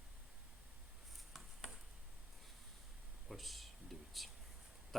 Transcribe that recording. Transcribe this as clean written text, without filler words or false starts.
Ось, дивіться.